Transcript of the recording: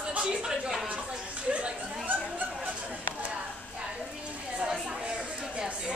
She's gonna join me. She's like. Yeah, Irene and Jedi together.